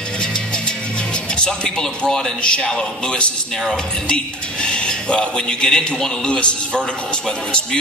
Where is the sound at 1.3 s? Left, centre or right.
Centre.